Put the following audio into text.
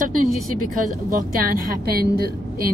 Stopped on YouTube because lockdown happened in